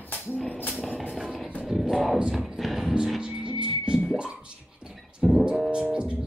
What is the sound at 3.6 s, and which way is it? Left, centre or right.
Music, centre.